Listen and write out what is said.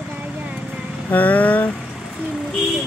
हाँ।